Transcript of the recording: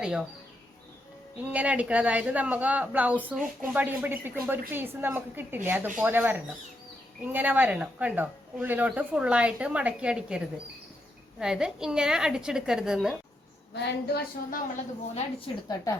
അറിയോ, ഇങ്ങനെ അടിക്കണം. അതായത് നമുക്ക് ബ്ലൗസ് ഹുക്കും പടിയും പിടിപ്പിക്കുമ്പോൾ ഒരു പീസ് നമുക്ക് കിട്ടില്ലേ, അതുപോലെ വരണം. ഇങ്ങനെ വരണം. കണ്ടോ, ഉള്ളിലോട്ട് ഫുള്ളായിട്ട് മടക്കി അടിക്കരുത്. അതായത് ഇങ്ങനെ അടിച്ചെടുക്കരുതെന്ന്. രണ്ട് വശവും നമ്മളതുപോലെ അടിച്ചെടുത്തട്ടാ.